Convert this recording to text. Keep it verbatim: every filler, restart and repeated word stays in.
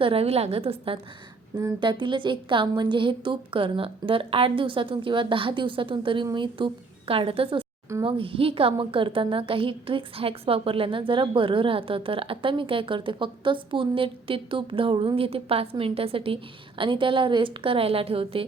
करावी लागत असतात. त्यातीलच एक काम म्हणजे हे तूप करणं. दर आठ दिवसातून किंवा दहा दिवसातून तरी मी तूप काढतच असते. मग ही कामं करताना काही ट्रिक्स, हॅक्स वापरल्यानं जरा बरं राहतं. तर आता मी काय करते, फक्त स्पूनने ते तूप ढवळून घेते पाच मिनटासाठी आणि त्याला रेस्ट करायला ठेवते.